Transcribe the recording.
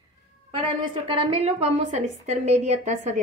Para nuestro caramelo vamos a necesitar media taza de